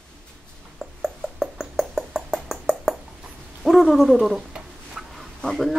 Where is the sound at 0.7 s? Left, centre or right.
Centre.